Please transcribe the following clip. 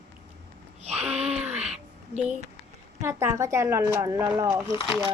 สวัสดี หน้าตาก็จะหลอนๆหล่อๆเฟี้ยวๆ